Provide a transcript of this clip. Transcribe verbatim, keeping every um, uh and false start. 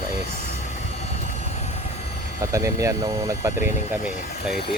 Mais. Patanim yan nung nagpa-training kami sa A T.